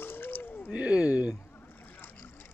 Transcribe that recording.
إيه.